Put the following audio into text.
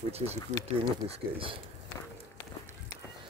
Which is a good thing in this case.